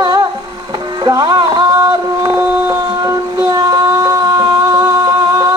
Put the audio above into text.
ಕಾರುಣ್ಯ.